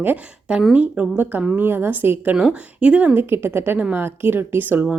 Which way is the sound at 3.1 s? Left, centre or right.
Right.